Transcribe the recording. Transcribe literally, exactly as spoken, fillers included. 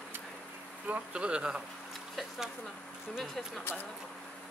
是吗？这个也很好。 Chestnut 是吗？有没有 chestnut 来了？